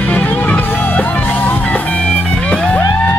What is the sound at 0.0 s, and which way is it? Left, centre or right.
Music, left.